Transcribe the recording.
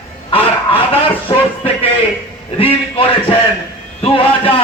আর other source থেকে ঋণ করেছেন 2000।